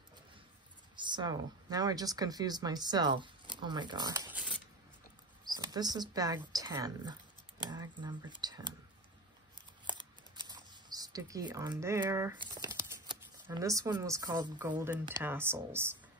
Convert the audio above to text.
So now I just confused myself. Oh my gosh. So this is bag 10. Bag number 10. Sticky on there. And this one was called Golden Tassels.